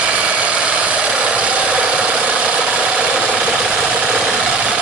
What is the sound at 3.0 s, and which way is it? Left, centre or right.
Ratchet, right.